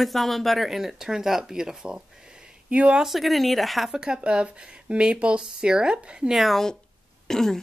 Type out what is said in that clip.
With almond butter, and it turns out beautiful. You're also going to need a half a cup of maple syrup. Now,